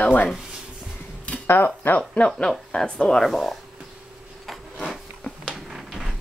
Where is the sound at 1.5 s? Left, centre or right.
Left.